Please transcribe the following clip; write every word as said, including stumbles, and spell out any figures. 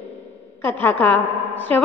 कथा का श्रवण।